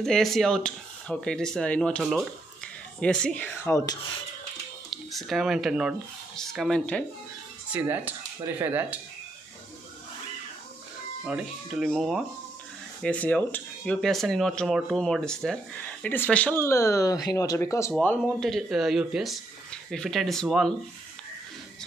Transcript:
The AC out. Okay, it is the inverter load. AC out. It's commented, not it's commented. See that, verify that. ನೋಡಿ, it will move on. AC out. UPS and inverter mode, two mode is there. It is special inverter because wall mounted UPS. We fitted this wall.